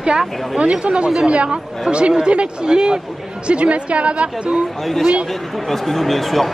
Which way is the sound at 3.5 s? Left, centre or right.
Right.